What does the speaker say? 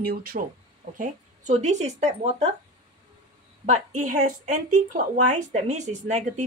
Neutral. Okay, so this is tap water, but it has anti-clockwise, that means it's negative.